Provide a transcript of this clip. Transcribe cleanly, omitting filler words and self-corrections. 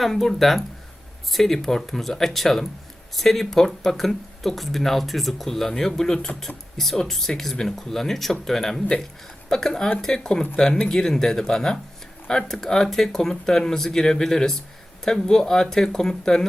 Buradan seri portumuzu açalım. Seri port bakın 9600'ü kullanıyor. Bluetooth ise 38000'i kullanıyor. Çok da önemli değil. Bakın AT komutlarını girin dedi bana. Artık AT komutlarımızı girebiliriz. Tabi bu AT komutlarını